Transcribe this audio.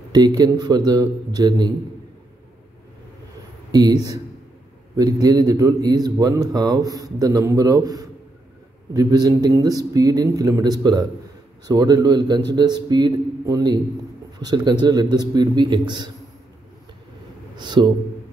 Taken for the journey is, very clearly they told, is 1/2 the number of representing the speed in kilometers per hour. So what I'll do, I'll consider speed only. First I'll consider, let the speed be x. So